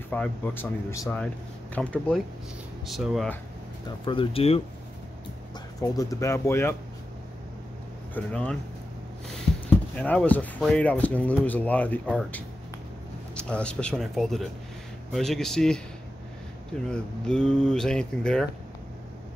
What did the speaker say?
Five books on either side comfortably. So without further ado, I folded the bad boy up, put it on, and I was afraid I was going to lose a lot of the art, especially when I folded it. But as you can see, didn't really lose anything there.